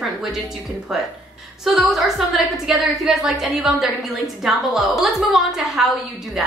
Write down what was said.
Widgets you can put. So those are some that I put together. If you guys liked any of them, they're gonna be linked down below. But let's move on to how you do that.